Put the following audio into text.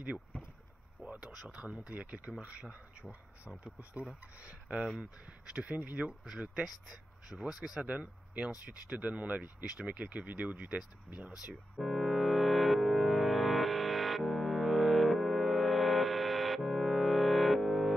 Vidéo. Oh, attends, je suis en train de monter, il y a quelques marches là, tu vois, c'est un peu costaud là. Je te fais une vidéo, je le teste, je vois ce que ça donne et ensuite je te donne mon avis. Et je te mets quelques vidéos du test, bien sûr.